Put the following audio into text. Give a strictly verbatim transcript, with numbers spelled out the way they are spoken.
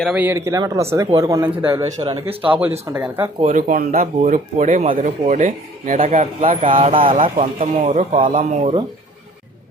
ఇరవై ఏడు కిలోమీటర్లు వస్తుంది కోరుకొండ నుంచి ధవళేశ్వరానికి. స్టాపులు చూసుకుంటే కనుక కోరుకొండ, బూరుగుపూడి, మధురపూడి, నిడగట్ల, గాడాల, కొంతమూరు, కోలమూరు.